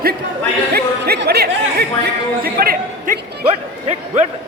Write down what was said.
Kick, kick, kick, Badi, kick, kick, kick, Badi, kick, good, kick, good.